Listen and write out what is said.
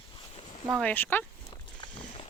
Малишка.